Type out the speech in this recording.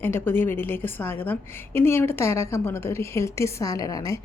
എന്റെ പുതിയ വീഡിയോയിലേക്ക് സ്വാഗതം. ഇന്ന് ഞാൻ ഇവിടെ തയ്യാറാക്കാൻ പോകുന്നത് ഒരു ഹെൽത്തി സാലഡാണ്.